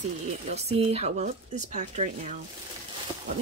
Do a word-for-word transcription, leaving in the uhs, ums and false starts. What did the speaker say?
See, you'll see how well it is packed right now. Let me